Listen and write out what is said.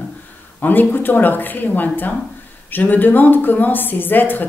En écoutant leurs cris lointains, je me demande comment ces êtres